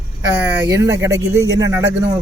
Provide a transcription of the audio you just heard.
என்ன கிடைக்குது, என்ன நடக்குதுன்னு.